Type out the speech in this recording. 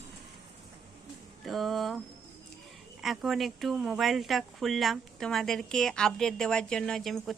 তো এখন একটু মোবাইলটা খুললাম তোমাদেরকে আপডেট দেওয়ার জন্য যে আমি।